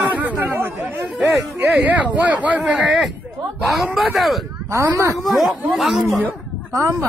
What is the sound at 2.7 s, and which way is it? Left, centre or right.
Speech, centre.